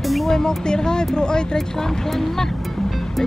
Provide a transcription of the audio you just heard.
ជំនួយមកទៀតហើយ ព្រោះអីត្រីឆ្លាមខ្លាំងណាស់។